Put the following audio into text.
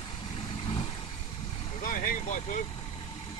It was only hanging by two.